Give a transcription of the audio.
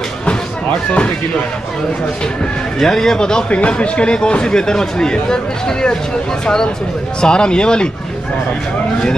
800 रुपये किलो। यार ये बताओ फिंगर फिश के लिए कौन सी बेहतर मछली है? फिंगर फिश के लिए अच्छी होती है सारम सुंदर। सारम ये वाली? ये।